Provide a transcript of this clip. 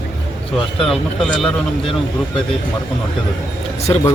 So ಅಷ್ಟೇ, almost ಅಲ್ಲಿ ಎಲ್ಲರೂ ನಮ್ದೇನೋ ಗ್ರೂಪ್ ಐತಿ, ಮಾಡ್ಕೊಂಡು ಹೊಂಟಿದ್ರು. ಸರ್.